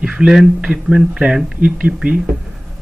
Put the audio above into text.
Effluent treatment plant ETP.